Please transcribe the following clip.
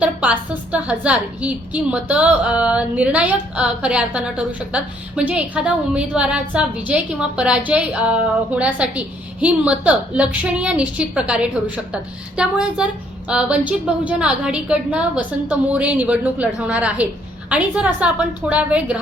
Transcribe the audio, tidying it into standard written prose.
तर 65,000 ही इतकी मतं निर्णायक खऱ्या अर्थानं ठरू शकतात. म्हणजे एखादा उमेदवाराचा विजय किंवा पराजय होण्यासाठी ही मतं लक्षणीय निश्चित प्रकारे ठरू शकतात. त्यामुळे जर वंचित बहुजन आघाडीकडनं वसंत मोरे निवडणूक लढवणार आहेत आणि जर असं आपण थोडा वेळ